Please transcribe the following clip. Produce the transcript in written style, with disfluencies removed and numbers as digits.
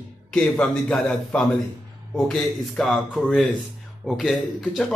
Came from the Goddard family. Okay, it's called Kourrey's. Okay, you can check